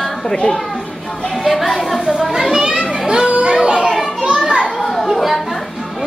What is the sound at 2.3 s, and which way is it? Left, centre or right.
Children playing, centre.